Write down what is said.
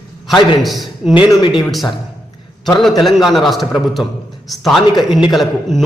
Hi friends, నేను మీ David sir. త్వరలో తెలంగాణ రాష్ట్ర ప్రభుత్వం స్థానిక ఎన్నికలకు